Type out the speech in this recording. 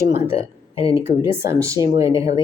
അത്. അതിനെനിക്കൊരു സംശയം പോലും എന്റെ ഹൃദയം.